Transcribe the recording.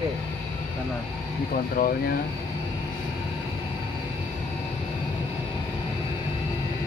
Sana. Ini kontrolnya.